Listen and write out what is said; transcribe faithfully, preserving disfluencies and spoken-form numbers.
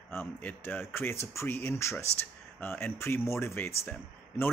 Um, it uh, creates a pre-interest uh, and pre-motivates them. In order